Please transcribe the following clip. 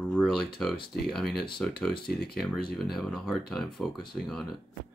Really toasty. I mean, it's so toasty the camera's even having a hard time focusing on it.